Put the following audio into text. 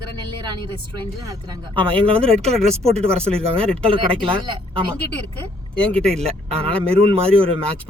நெல்லை ராணி ரெஸ்டாரண்ட்ல நடத்துறாங்க. ஆமா, எங்களை வந்து red colour dress போட்டுட்டு வர சொல்லியிருக்காங்க. ரெட் கலர் கிடைக்கல. ஆமா. எங்கிட்ட இருக்கு. என்கிட்ட இல்ல. அதனால மெரூன் மாதிரி ஒரு மேட்ச்.